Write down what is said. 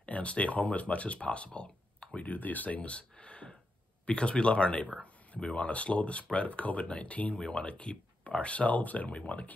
And stay home as much as possible. We do these things because we love our neighbor. We want to slow the spread of COVID-19. We want to keep ourselves and we want to keep